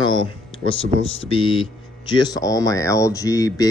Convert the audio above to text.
Was supposed to be just all my LG big